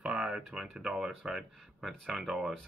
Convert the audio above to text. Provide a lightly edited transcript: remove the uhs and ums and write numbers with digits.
$20, right? $27.